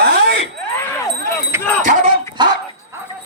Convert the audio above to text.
ఏయ్!